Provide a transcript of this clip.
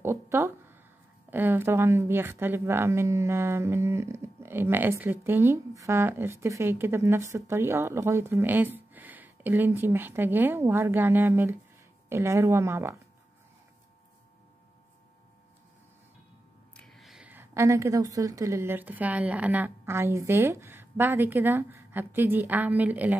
قطة. طبعا بيختلف بقى من مقاس للتاني، فارتفعي كده بنفس الطريقة لغاية المقاس اللي انتي محتاجاه، وهرجع نعمل العروة مع بعض. أنا كده وصلت للارتفاع اللي أنا عايزاه. بعد كده هبتدي اعمل.